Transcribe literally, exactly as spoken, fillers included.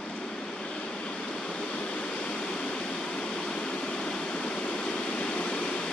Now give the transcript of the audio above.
(no speech)